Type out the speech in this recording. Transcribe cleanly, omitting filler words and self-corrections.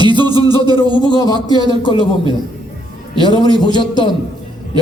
기소 순서대로 후보가 바뀌어야 될 걸로 봅니다. 여러분이 보셨던.